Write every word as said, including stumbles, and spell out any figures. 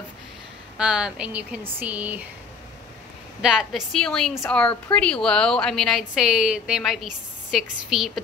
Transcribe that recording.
Um, and you can see that the ceilings are pretty low. I mean, I'd say they might be six feet, but